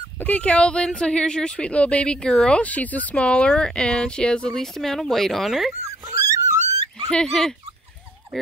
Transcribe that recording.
Okay, Calvin, so here's your sweet little baby girl. She's the smaller and she has the least amount of weight on her.